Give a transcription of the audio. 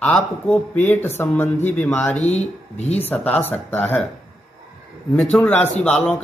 आपको पेट संबंधी बीमारी भी सता सकता है। मिथुन राशि वालों।